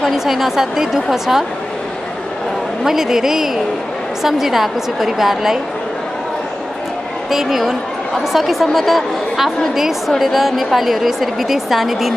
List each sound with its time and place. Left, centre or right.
0.0 s a woman's voice: centre
2.8 s a woman's voice: centre
7.2 s a woman's voice: centre